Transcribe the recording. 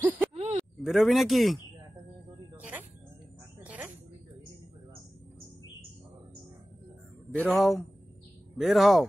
বেরোবি নাকি? বের হও, বের হও।